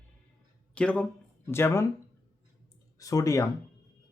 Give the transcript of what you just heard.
কীরকম? যেমন সোডিয়াম।